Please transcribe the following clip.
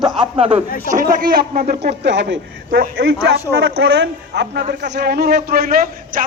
আপনাদের, সেটাকেই আপনাদের করতে হবে। তো এইটা আপনারা করেন, আপনাদের কাছে অনুরোধ রইল।